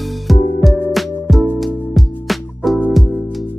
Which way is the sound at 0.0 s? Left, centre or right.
Centre.